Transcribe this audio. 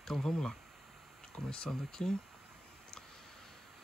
Então vamos lá. Começando aqui.